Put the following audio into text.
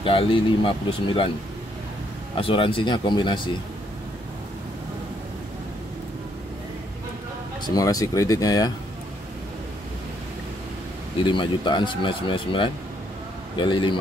Kali 59. Asuransinya kombinasi. Simulasi kreditnya ya. Di 5 jutaan 999 kali